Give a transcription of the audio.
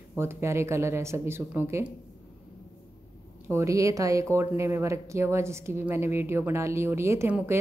बहुत प्यारे कलर है सभी सूटों के। और ये था एक ओढ़ने में वर्क किया हुआ, जिसकी भी मैंने वीडियो बना ली। और ये थे मुकेश।